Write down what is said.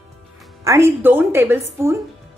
आणि 2 टेबलस्पून.